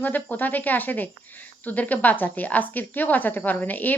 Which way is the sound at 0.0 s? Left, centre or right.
Left.